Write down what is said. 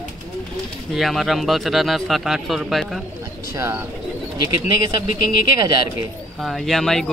ये हमारा rumbles runner 700-800 रुपये का। अच्छा, ये कितने के सब बिकेंगे? 1-1 हज़ार के? हाँ, ये हमारी।